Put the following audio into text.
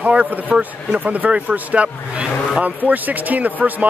Hard for the first, from the very first step. 4:16 the first mile.